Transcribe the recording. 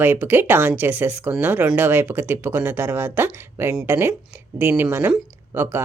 వైపుకి టర్న్ చేసేసుకుందాం. రెండో వైపుకి తిప్పుకున్న తర్వాత వెంటనే దీన్ని మనం ఒక